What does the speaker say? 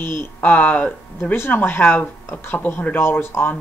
The reason I'm gonna have a couple hundred dollars on